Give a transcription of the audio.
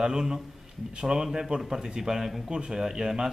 Alumno solamente por participar en el concurso y además.